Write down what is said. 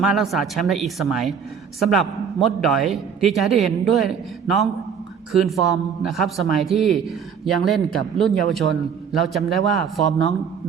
มารถรักษาแชมป์ได้อีกสมัยสำหรับมดดอยดีใจที่เห็นด้วยน้องคืนฟอร์มนะครับ สมัยที่ยังเล่นกับรุ่นเยาวชน เราจำได้ว่าฟอร์มน้อง